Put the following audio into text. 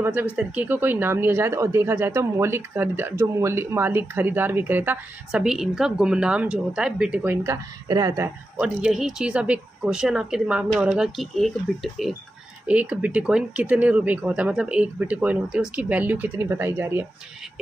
मतलब इस तरीके का कोई नाम नहीं जाए। और देखा जाए तो मौलिक खरीदार, जो मालिक, खरीदार, विक्रेता सभी इनका गुमनाम जो होता है बिटकॉइन का रहता है। और यही चीज़ अब एक क्वेश्चन आपके दिमाग में और होगा कि एक बिटकॉइन कितने रुपए का होता है, मतलब एक बिटकॉइन होती है उसकी वैल्यू कितनी बताई जा रही है।